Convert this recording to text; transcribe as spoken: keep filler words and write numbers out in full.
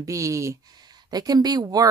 Be, they can be worse.